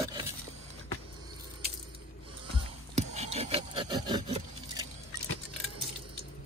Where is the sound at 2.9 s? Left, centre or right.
Centre.